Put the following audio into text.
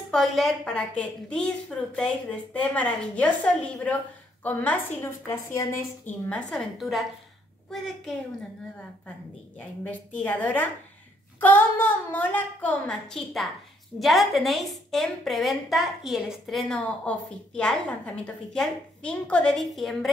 Spoiler para que disfrutéis de este maravilloso libro con más ilustraciones y más aventuras. Puede que una nueva pandilla investigadora. ¡Cómo mola Comachita! Ya la tenéis en preventa y el estreno oficial, lanzamiento oficial, 5 de diciembre.